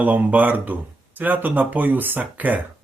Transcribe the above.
Ломбарду, свято напою саке.